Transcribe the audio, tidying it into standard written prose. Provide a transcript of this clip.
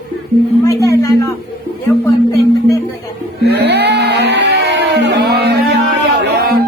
ไม่ใช่อะไรหรอก เดี๋ยวเปิดเพลงไปเต้นด้วยกัน รอ